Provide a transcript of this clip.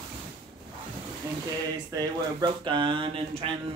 In case they were broken in